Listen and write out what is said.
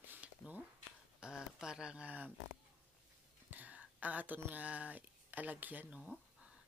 no? Para nga ang aton nga alagyan, no?